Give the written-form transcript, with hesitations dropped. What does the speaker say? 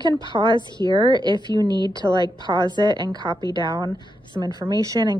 You can pause here if you need to like pause it and copy down some information in